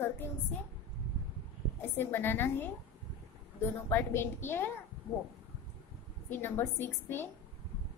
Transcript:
करके उसे ऐसे बनाना है, दोनों पार्ट बेंड किया है वो। फिर नंबर 6 पे।